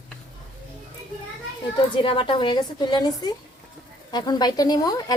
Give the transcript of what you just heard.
এই তো জিরা বাটা হয়ে গেছে, তুলে নিছি। এখন বাইটা নিমো।